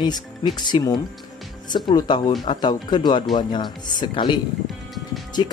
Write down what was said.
maksimum 10 tahun atau kedua-duanya sekali. Jika